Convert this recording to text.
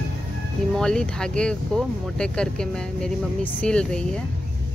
ये मौली धागे को मोटे करके मैं मेरी मम्मी सील रही है।